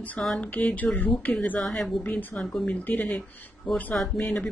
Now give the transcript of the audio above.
इंसान के जो रूह की ग़िज़ा है वो भी इंसान को मिलती रहे। और साथ में नबी।